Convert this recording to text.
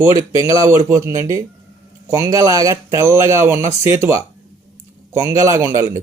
కోడి పింగళా ఓడిపోతుందండి. కొంగలాగా తెల్లగా ఉన్న సేతువ, కొంగలాగా ఉండాలండి.